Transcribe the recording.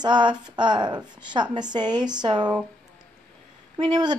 Off of Shop Miss A, so I mean it was a